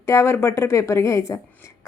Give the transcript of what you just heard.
त्यावर butter paper घ्यायचा.